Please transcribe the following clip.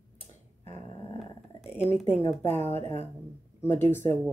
Anything about Medusa will